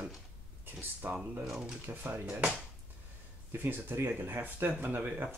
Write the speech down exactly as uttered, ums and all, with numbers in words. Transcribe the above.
Kristaller av olika färger. Det finns ett regelhäfte, men när vi öppnar